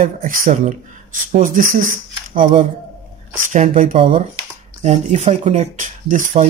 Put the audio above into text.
External. Suppose this is our standby power, and if I connect this 5